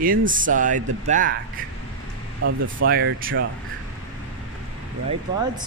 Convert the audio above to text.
Inside the back of the fire truck. Right, buds?